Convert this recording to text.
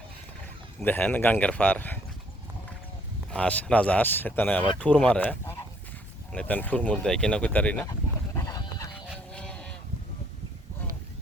দেখেন গাঙ্গের পার আঁশ, রাজহাঁস, এখানে আবার ঠুর মারে, এখানে ঠুর মুর দেয় কিনা কইতারি না।